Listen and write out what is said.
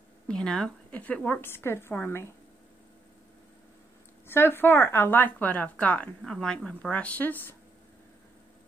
You know, if it works good for me. So far, I like what I've gotten. I like my brushes.